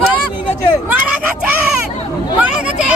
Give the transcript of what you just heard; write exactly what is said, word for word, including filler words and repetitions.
মারা গেছে, মারা গেছে।